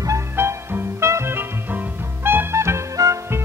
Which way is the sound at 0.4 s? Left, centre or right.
Right.